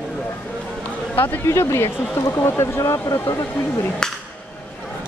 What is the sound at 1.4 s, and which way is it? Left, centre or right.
Speech, left.